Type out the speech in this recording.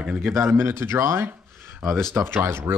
I'm gonna give that a minute to dry. This stuff dries really